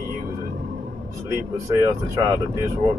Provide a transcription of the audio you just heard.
Using sleeper cells to try to disrupt.